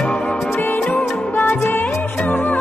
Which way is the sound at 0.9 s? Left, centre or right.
Left.